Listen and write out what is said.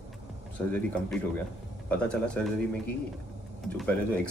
Surgery complete हो गया। पता चला सर्जरी में कि जो पहले जो।